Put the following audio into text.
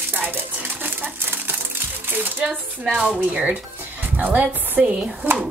Describe it. They just smell weird. Now let's see who.